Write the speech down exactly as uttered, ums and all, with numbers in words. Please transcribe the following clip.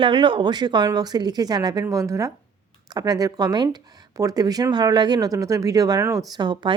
লাগলো অবশ্যই কমেন্ট বক্সে লিখে জানাবেন বন্ধুরা। আপনাদের কমেন্ট পড়তে ভীষণ ভালো লাগে, নতুন নতুন ভিডিও বানানোর উৎসাহ পাই।